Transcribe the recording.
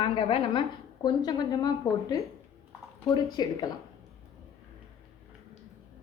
மாங்காவை நம்ம கொஞ்சம் கொஞ்சமாக போட்டு பொரித்து எடுக்கலாம்.